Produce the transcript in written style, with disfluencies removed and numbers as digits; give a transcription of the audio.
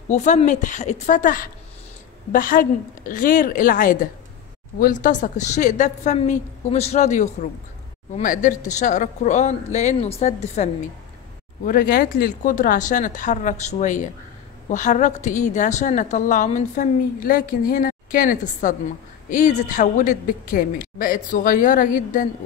وفمي اتفتح بحجم غير العادة، والتصق الشيء ده بفمي ومش راضي يخرج، وما قدرتش اقرا القرآن لأنه سد فمي. ورجعت لي القدرة عشان اتحرك شوية، وحركت ايدي عشان اطلعه من فمي، لكن هنا كانت الصدمة، ايدي اتحولت بالكامل، بقت صغيرة جدا.